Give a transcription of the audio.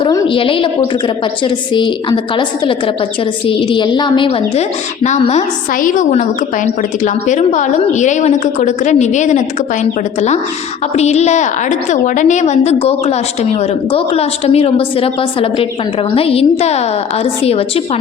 அப்புறம் இலையில போட்டிருக்கிற பச்சரிசி, அந்த கலசத்தில் இருக்கிற பச்சரிசி, இது எல்லாமே வந்து நாம் சைவ உணவுக்கு பயன்படுத்திக்கலாம். பெரும்பாலும் இறைவனுக்கு கொடுக்குற நிவேதனத்துக்கு பயன்படுத்தலாம். அப்படி இல்லை அடுத்த உடனே வந்து கோகுலாஷ்டமி வரும். கோகுலாஷ்டமி ரொம்ப சிறப்பாக செலிப்ரேட் பண்ணுறவங்க இந்த அரிசியை வச்சு